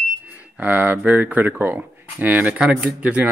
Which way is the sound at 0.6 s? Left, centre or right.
Right.